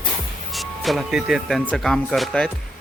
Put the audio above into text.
चला, ते ते त्यांचं काम करतायत.